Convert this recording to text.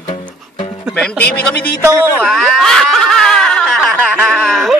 May MTV kami dito! Ah!